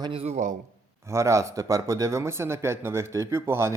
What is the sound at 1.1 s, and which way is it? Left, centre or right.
Speech, right.